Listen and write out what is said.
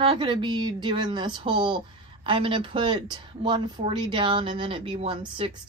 Not going to be doing this whole, I'm going to put 140 down and then it be 160.